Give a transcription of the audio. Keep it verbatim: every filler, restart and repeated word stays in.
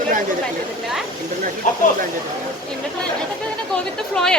Plan ചെയ്തിട്ടില്ല. International plan ചെയ്തിട്ടില്ല. International അതൊക്കെ ഇങ്ങനെ go with flow.